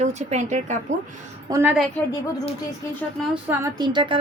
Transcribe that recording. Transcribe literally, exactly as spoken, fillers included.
হচ্ছে প্যান্টের কাপড়। ওনা দেখাই দিব, দ্রুত স্ক্রিনশট নাও। সো আমার তিনটা কালার।